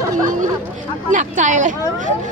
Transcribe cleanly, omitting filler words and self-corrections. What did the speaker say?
หนักใจเลย